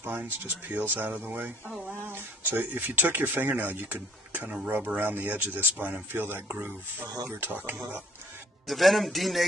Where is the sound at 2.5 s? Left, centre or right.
Right.